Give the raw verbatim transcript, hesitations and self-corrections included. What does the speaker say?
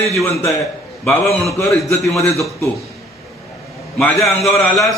जिवंत आहे. बाबा मुंडकर इज्जतीमध्ये जगतो. माझ्या अंगावर आलास.